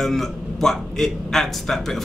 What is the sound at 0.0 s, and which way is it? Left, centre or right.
A man's voice, centre.